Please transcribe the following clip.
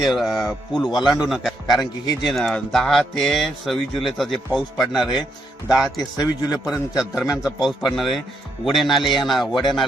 पूल ओलांडू नका, कारण की हे जे 10 ते 26 जुलैचा जे पाऊस पडणार आहे, 10 ते 26 जुलैपर्यंतच्या दरम्यानचा पाऊस पडणार आहे. वडे नाले.